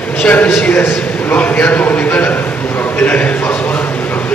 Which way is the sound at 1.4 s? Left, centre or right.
Left.